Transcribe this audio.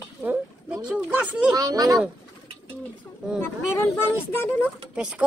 Lechugas ni. May manok. At meron pang isda doon, oh. Pesko.